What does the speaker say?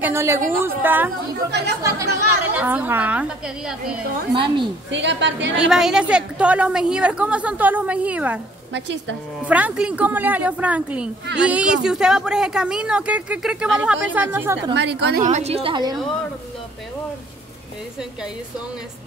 Que no le gusta. Ajá. Mami, siga partiendo. Imagínese todos los Mengíbar. ¿Cómo son todos los Mengíbar? Machistas. Franklin, ¿cómo le salió Franklin? Y si usted va por ese camino, ¿qué cree que vamos a pensar nosotros? Maricones y machistas salieron. Lo peor, que dicen que ahí son.